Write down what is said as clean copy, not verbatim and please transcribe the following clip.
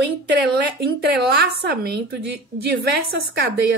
Entrelaçamento de diversas cadeias.